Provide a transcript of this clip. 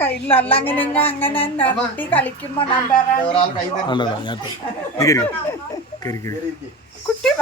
ഇല്ല, അങ്ങനെ അങ്ങനെ നിർത്തി കളിക്കുമ്പോ ഞാൻ വേറെ. അല്ല, ഞാൻ നീ കയറി കയറി കയറി. കുട്ടി.